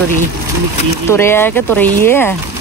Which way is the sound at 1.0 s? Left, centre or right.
Centre.